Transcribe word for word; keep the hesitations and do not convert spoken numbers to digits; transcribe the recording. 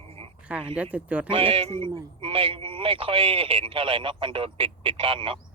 ค่ะ เดี๋ยวจะจดให้ ไม่ FC ใหม่ ไม่ไม่ค่อยเห็นเท่าไหร่เนาะมันโดนปิดปิดกั้นเนาะ